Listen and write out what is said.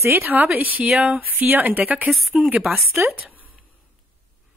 Seht, habe ich hier 4 Entdeckerkisten gebastelt.